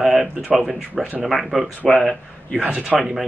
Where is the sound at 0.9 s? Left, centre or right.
Right.